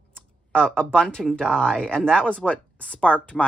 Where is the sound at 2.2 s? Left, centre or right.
Left.